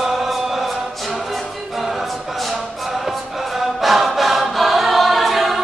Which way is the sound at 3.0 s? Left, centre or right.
Centre.